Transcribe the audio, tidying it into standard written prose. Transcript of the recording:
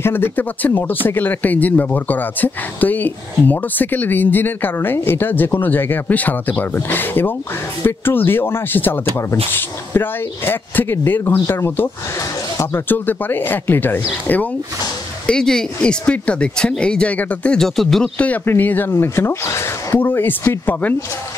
এখানে দেখতে পাচ্ছেন মোটরসাইকেলের একটা ইঞ্জিন ব্যবহার করা আছে। তো এই মোটরসাইকেলের ইঞ্জিনের কারণে এটা যে কোনো জায়গায় আপনি সারাতে পারবেন এবং পেট্রোল দিয়ে অনায়াসে চালাতে পারবেন। প্রায় 1 থেকে 1.5 ঘন্টার মতো আপনার চলতে পারে 1 লিটারে। এবং এই যে স্পিডটা দেখছেন, এই জায়গাটাতে যত দূরত্বই আপনি নিয়ে যান না কেন পুরো স্পিড পাবেন।